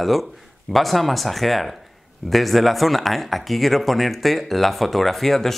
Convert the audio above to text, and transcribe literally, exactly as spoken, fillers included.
Vas a masajear desde la zona, ¿eh? Aquí quiero ponerte la fotografía de